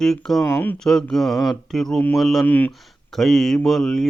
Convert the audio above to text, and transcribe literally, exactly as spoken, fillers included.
కాంచగా తిరుమలన్ Kaivalya.